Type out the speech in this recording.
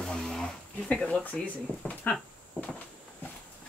One more. You think it looks easy, huh?